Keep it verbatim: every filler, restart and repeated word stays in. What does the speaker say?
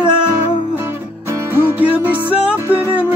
Love, who give me something in